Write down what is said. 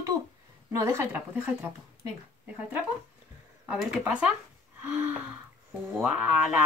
Tú. No, deja el trapo, deja el trapo. Venga, deja el trapo. A ver qué pasa. ¡Guau!